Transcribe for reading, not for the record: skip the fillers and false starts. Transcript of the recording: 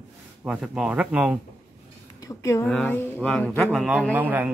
Và thịt bò rất ngon. Vâng, rất là ngon, mong rằng.